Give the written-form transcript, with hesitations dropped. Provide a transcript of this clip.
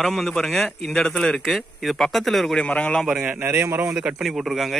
மரம் வந்து பாருங்க இந்த இடத்துல இருக்கு. இது பக்கத்துல இருக்கக்கூடிய மரங்கள்லாம் பாருங்க, நிறைய மரம் வந்து கட் பண்ணி போட்டிருக்காங்க.